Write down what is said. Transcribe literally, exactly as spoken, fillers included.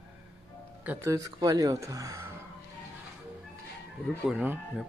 Готовится к полету. Прикольно.